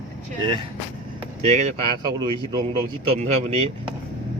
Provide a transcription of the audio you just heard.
เจ๊ก็จะพาเข้าลุยลงขี้ตมนะครับวันนี้